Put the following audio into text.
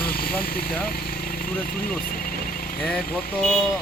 দোকান থেকে চুরে চুরি করছে। হ্যাঁ, গত